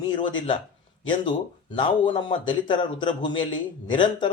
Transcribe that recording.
ಇರುವುದಿಲ್ಲ ಎಂದು ನಾವು ನಮ್ಮ ದಲಿತರ ರುದ್ರಭೂಮಿಯಲ್ಲಿ ನಿರಂತರ.